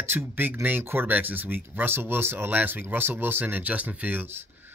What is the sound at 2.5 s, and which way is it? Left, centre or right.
Speech, right.